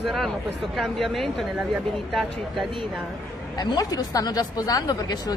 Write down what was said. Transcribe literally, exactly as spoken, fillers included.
Questo cambiamento nella viabilità cittadina? Eh, molti lo stanno già sposando perché ce lo